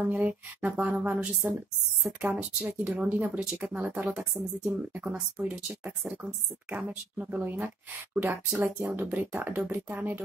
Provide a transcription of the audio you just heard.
Měli naplánováno, že se setkáme, až přiletí do Londýna, bude čekat na letadlo, tak se mezi tím jako na spoj do Čech, tak se dokonce setkáme, všechno bylo jinak. Chudák přiletěl do Británie, do